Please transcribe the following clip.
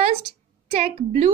First, take blue.